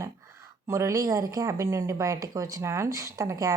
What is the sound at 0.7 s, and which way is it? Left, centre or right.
Speech, right.